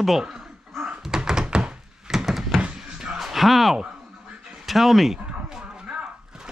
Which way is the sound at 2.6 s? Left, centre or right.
Centre.